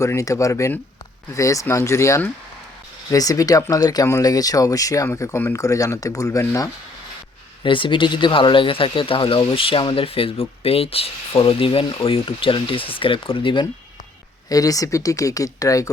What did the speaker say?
করে নিতে পারবেন ভেজ মাঞ্চুরিয়ান। রেসিপিটি আপনাদের কেমন লেগেছে অবশ্যই আমাকে কমেন্ট করে জানাতে ভুলবেন না। রেসিপিটি যদি ভালো লেগে থাকে তাহলে অবশ্যই আমাদের Facebook page follow দিবেন ও ইউটিউব চ্যানেলটি সাবস্ক্রাইব করে দিবেন। এই রেসিপিটি কে কে ট্রাই।